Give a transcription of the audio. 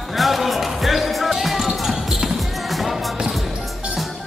Bravo!